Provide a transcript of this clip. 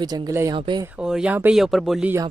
जंगल है यहाँ पे, और यहाँ पे ये ऊपर बोली यहाँ।